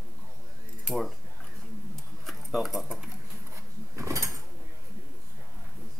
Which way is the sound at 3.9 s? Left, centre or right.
Right.